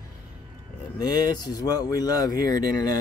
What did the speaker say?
And this is what we love here at International.